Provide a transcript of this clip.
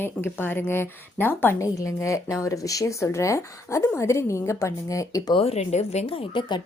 இங்கே பாருங்க, நான் பண்ண இல்லைங்க, நான் ஒரு விஷயம் சொல்கிறேன், அது மாதிரி நீங்கள் பண்ணுங்க. இப்போ 2 வெங்காயத்தை கட்